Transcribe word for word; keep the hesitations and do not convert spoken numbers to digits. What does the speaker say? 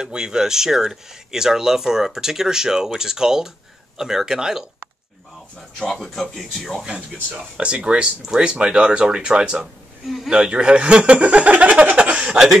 We've uh, shared is our love for a particular show, which is called American Idol. Your mouth, and I have chocolate cupcakes here, all kinds of good stuff. I see Grace, Grace, my daughter's already tried some. Mm-hmm. No, you're. I think.